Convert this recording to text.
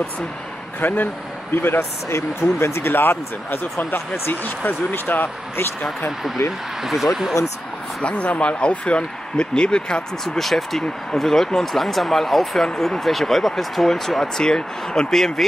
Nutzen können, wie wir das eben tun, wenn sie geladen sind. Also von daher sehe ich persönlich da echt gar kein Problem. Und wir sollten uns langsam mal aufhören, mit Nebelkerzen zu beschäftigen. Und wir sollten uns langsam mal aufhören, irgendwelche Räuberpistolen zu erzählen. Und BMW.